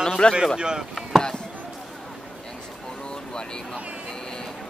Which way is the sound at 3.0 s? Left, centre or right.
Left.